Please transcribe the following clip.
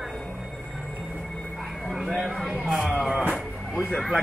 What is it?